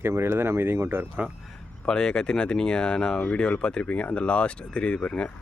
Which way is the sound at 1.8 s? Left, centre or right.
Centre.